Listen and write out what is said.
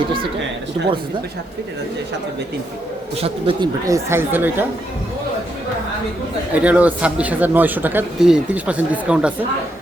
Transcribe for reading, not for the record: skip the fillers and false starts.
এটা সেটা একটু বড় সাইজ না? 7 ফিট, এটা হচ্ছে 7 feet by 3 fit. 7 feet by 3 fit. এই সাইজ হলো এটা। এটা হলো 26,900 টাকা, 30% ডিসকাউন্ট আছে।